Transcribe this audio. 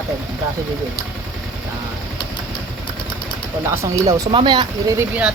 Ang braso Jujun. Yan. So, lakas ng ilaw. So mamaya, i-review natin.